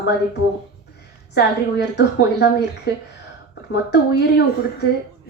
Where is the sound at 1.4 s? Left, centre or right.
Left.